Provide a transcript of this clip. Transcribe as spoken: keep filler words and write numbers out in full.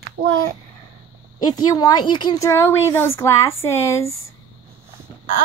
What? If you want, you can throw away those glasses.